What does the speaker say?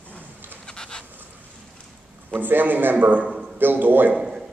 When family member Bill Doyle